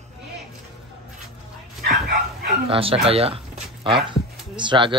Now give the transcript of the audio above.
Kasya kaya? Up. Struggle.